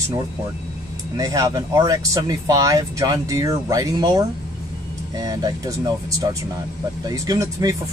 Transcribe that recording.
Northport, and they have an RX-75 John Deere riding mower, and he doesn't know if it starts or not, but he's giving it to me for